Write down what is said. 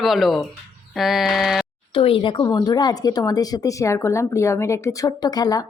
বলো। তো এই দেখো বন্ধুরা, আজকে তোমাদের সাথে শেয়ার করলাম প্রিয়মের একটি ছোট্ট খেলা।